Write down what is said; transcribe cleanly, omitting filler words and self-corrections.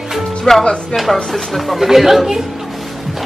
She brought her Smith, her sister from You're looking?